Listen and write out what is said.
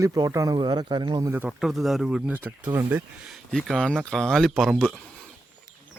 ഈ പ്ലോട്ടാണ്, വേറെ കാര്യങ്ങളൊന്നുമില്ല. തൊട്ടടുത്ത് ഒരു വീടിന്റെ സ്ട്രക്ചർ ഉണ്ട്. ഈ കാണുന്ന കാലിപ്പറമ്പ്.